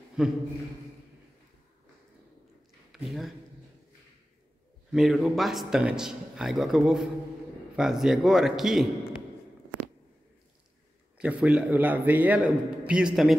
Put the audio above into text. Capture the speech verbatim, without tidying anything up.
Já melhorou bastante. Aí agora que eu vou fazer agora aqui, já fui, eu lavei ela, o piso também.